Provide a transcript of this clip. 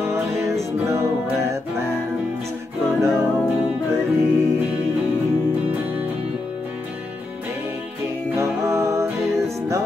His nowhere plans for nobody. Making all his